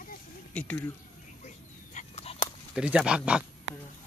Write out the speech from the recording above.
Itu tu. Tadi ja, भाग, भाग।